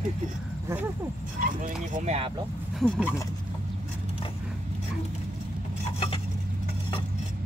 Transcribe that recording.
ผมรู้อย่างนี้ผมไม่อาบหรอก